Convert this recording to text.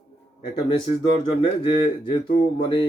একটা মেসেজ দেওয়ার জন্যে যে যেহেতু মানে।